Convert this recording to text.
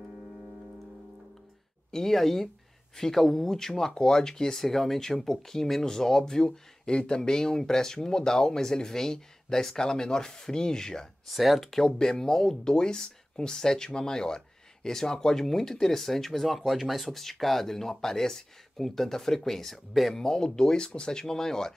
E aí fica o último acorde, que esse realmente é um pouquinho menos óbvio, ele também é um empréstimo modal, mas ele vem da escala menor frígia, certo? Que é o bemol 2 com sétima maior. Esse é um acorde muito interessante, mas é um acorde mais sofisticado, ele não aparece com tanta frequência. Bemol 2 com sétima maior.